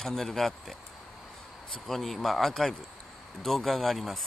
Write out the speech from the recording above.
ャンネルがあって、そこに、アーカイブ、動画があります。